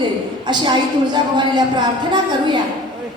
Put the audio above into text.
अशी आई तुळजाभवानीला प्रार्थना करूया.